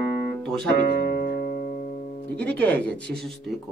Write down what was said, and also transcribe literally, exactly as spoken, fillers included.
도샵이 되는 겁니다. 이렇게 이제 치실 수도 있고.